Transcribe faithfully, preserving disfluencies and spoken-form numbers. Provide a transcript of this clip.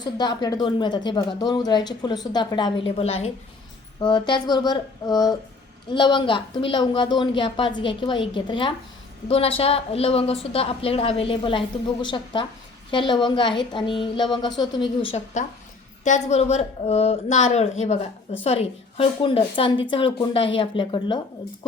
सुद्धा आपल्याकडे दोन मिळतात. हे बघा, दोन उधळायचे फुलंसुद्धा आपल्याकडे अवेलेबल आहेत. त्याचबरोबर लवंगा, तुम्ही लवंगा दोन घ्या, पाच घ्या किंवा एक घ्या, तर ह्या दोन अशा लवंगासुद्धा आपल्याकडे अवेलेबल आहेत. तुम्ही बघू शकता, ह्या लवंगा आहेत आणि लवंगासुद्धा तुम्ही घेऊ शकता. त्याचबरोबर नारळ, हे बघा, सॉरी, हळकुंड, चांदीचं हळकुंड आहे आपल्याकडलं.